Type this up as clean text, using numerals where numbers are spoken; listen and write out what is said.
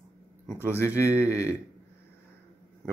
Inclusive, meu